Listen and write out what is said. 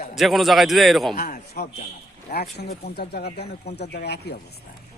যে কোনো জায়গায় দিলে এরকম। হ্যাঁ, সব জায়গায় একসঙ্গে 50 জায়গা দেন, ওই 50 জায়গায় একই অবস্থা।